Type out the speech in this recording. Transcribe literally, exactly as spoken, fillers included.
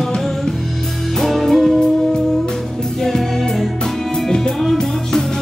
Hold again, and I'm not trying.